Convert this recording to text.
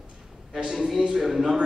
Actually, in Phoenix, we have a number